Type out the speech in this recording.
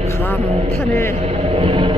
감탄의.